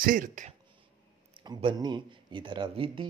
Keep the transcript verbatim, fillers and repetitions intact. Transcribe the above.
ಸೇರುತ್ತೆ. ಬನ್ನಿ, ಇದರ ವಿಧಿ.